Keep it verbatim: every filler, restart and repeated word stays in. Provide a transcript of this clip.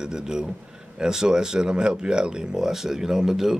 To do. And so I said, I'm gonna help you out, Lemo. I said, you know what I'm gonna do?